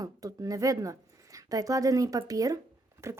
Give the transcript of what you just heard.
Тут не видно. Перекладений папір.